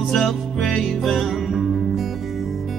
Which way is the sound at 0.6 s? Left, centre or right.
Centre.